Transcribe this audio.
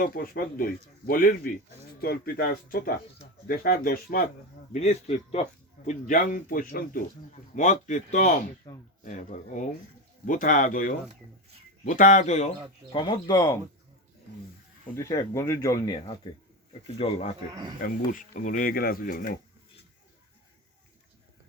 পুষ্পদ্বৈ বলির্বি স্তল্পিতাস্তথা দেশা দস্মাৎ বিনিসৃত পূজ্যাং পশ্যন্তু মৎকৃতম। ওম ভূতাদয় ভূতাদয় কমদ্দম। উদ্দেশ্যে এক গঞ্জের জল নিয়ে হাতে, একটু জল হাতে, আঙ্গুর আঙ্গুর এখানে আছে জল, নাও।